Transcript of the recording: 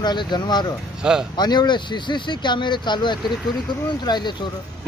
राहिले जनावर. आणि एवढे CCC कॅमेरे चालू आहेत तरी चोरी करूनच राहिले चोर.